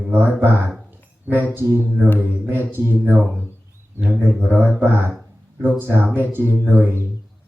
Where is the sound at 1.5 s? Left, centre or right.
Right.